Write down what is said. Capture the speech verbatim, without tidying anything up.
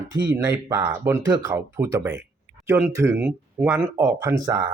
ที่ในป่าบนเทือกเขาภูตะแบก จนถึงวันออกพรรษา